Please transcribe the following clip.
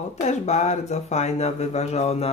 Też bardzo fajna, wyważona.